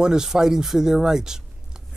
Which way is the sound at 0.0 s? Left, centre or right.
Centre.